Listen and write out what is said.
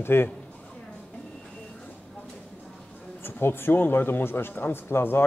Tee. Zur Portion, Leute, muss ich euch ganz klar sagen.